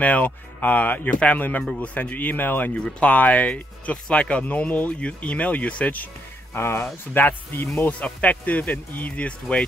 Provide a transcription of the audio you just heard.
Your family member will send you email and you reply just like a normal email usage. So that's the most effective and easiest way.